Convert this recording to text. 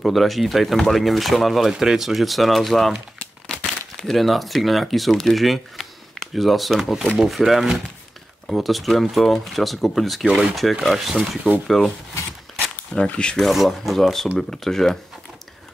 Prodraží. Tady ten balík mě vyšel na 2 litry, což je cena za jeden nástřik na nějaký soutěži. Takže vzal jsem od obou firem a otestujem to. Včera jsem koupil dětský olejček a až jsem přikoupil nějaký švihadla do zásoby, protože